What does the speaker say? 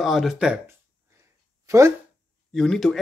Are the steps. First, you need to